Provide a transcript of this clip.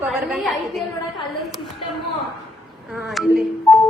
IPL ನೋಡಕ್ ಅಲ್ಲೊಂದು system. ಹಾ, ಇಲ್ಲಿ.